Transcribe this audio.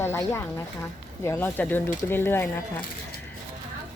หลายๆอย่างนะคะ เดี๋ยวเราจะเดินดูไปเรื่อยๆนะคะ